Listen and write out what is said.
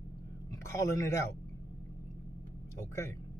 I'm calling it out. Okay.